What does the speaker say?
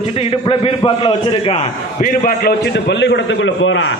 வச்சுட்டு இடுப்புல பீர் பாட்டில வச்சிருக்கான். பீர் பாட்டில வச்சுட்டு பள்ளிக்கூடத்துக்குள்ள போறான்.